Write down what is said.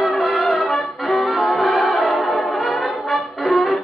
(no speech)